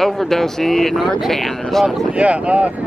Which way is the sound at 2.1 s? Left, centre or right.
Right.